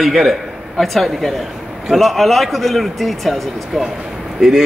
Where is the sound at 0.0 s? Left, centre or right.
Centre.